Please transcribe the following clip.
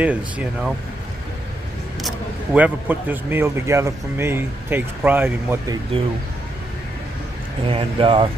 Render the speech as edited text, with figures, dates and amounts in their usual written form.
Is, you know. Whoever put this meal together for me takes pride in what they do. And